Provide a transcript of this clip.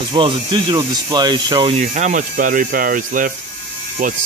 As well as a digital display showing you how much battery power is left, what